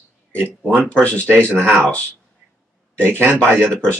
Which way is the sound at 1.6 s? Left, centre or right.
Right.